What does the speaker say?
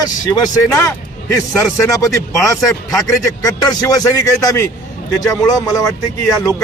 शिवसेना ही सरसेनापती बाळासाहेब ठाकरेचे कट्टर शिवसैनिक आहेत आम्ही. त्याच्यामुळं मला वाटते की या लोक.